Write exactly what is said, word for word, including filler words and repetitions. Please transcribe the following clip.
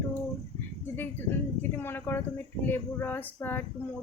একটু যদি যদি মনে করো তুমি একটু লেবুর রস বা একটু।